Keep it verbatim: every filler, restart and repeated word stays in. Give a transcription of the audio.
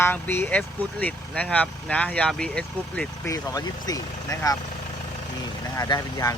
าง บี เอฟ Goodrich นะครับนะยาง บี เอฟ Goodrich ปี สองพันยี่สิบสี่ นะครับ นี่นะฮะได้เป็นยาง